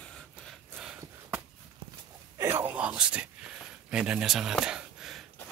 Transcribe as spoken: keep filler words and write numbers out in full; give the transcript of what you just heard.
Ya Allah Gusti. Medannya sangat.